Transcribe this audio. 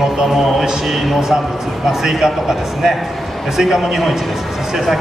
元の美味しい農産物、スイカとかですね、スイカも日本一です。そして先